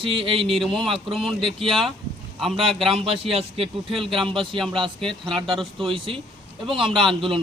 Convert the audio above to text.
এই নির্মম আক্রমণ দেখিয়া আমরা গ্রামবাসী আজকে টোটাল গ্রামবাসী আমরা আজকে থানার দ্বারস্থ হয়েছি এবং আমরা আন্দোলন।